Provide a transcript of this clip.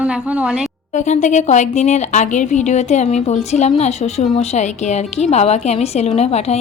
এখন অনেক। এখান থেকে কয়েকদিনের আগের ভিডিওতে আমি বলছিলাম না, শ্বশুরমশাইকে আর কি, বাবাকে আমি সেলুনে পাঠাই।